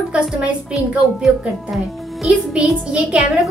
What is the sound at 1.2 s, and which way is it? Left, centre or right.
Speech, centre.